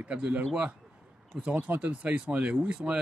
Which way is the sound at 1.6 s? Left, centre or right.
Right.